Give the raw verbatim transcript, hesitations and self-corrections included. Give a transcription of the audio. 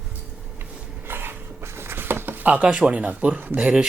Akashvani Nagpur, Dhairyasheel.